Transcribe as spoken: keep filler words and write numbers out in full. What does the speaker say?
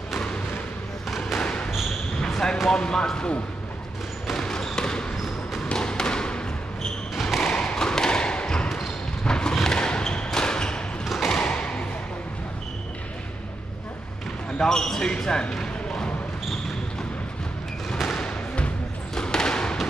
Ten one match ball. And out two ten.